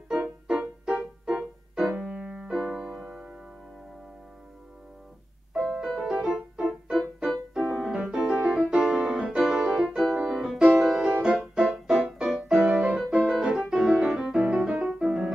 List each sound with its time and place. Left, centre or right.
0.1 s music: centre
2.0 s music: right
2.5 s music: centre
5.7 s music: centre
14.8 s piano: centre